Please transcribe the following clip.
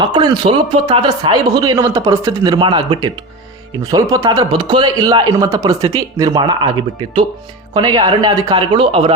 ಮಕ್ಕಳು ಇನ್ನು ಸ್ವಲ್ಪ ಹೊತ್ತಾದ್ರೆ ಸಾಯಬಹುದು ಎನ್ನುವಂಥ ಪರಿಸ್ಥಿತಿ ನಿರ್ಮಾಣ ಆಗಿಬಿಟ್ಟಿತ್ತು. ಇನ್ನು ಸ್ವಲ್ಪ ಹೊತ್ತಾದ್ರೆ ಬದುಕೋದೇ ಇಲ್ಲ ಎನ್ನುವಂಥ ಪರಿಸ್ಥಿತಿ ನಿರ್ಮಾಣ ಆಗಿಬಿಟ್ಟಿತ್ತು. ಕೊನೆಗೆ ಅರಣ್ಯಾಧಿಕಾರಿಗಳು ಅವರ